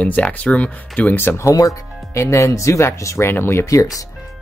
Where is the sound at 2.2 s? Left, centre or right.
Left.